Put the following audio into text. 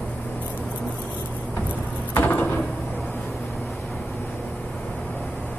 (no speech)